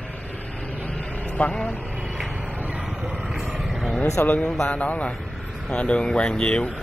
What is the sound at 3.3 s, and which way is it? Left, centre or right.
Vehicle, centre.